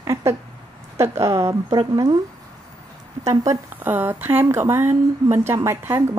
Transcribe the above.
អាទឹកព្រឹកហ្នឹងតាមពិតថែមក៏បានមិនចាំបាច់ថែមក៏